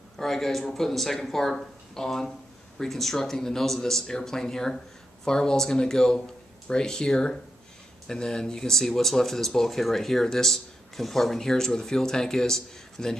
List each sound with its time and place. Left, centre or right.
0.2 s speech: centre